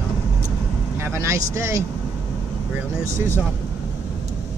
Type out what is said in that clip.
Have a nice day. Real News Tucson.